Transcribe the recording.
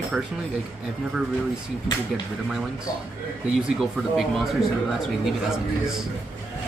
Personally, like, I've never really seen people get rid of my links. They usually go for the big monster instead of that, so they leave it as it is.